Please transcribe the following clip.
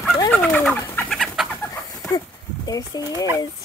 Whoa. There she is.